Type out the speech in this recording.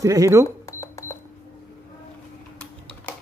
Tidak hidup.